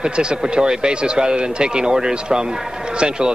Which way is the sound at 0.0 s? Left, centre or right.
Right.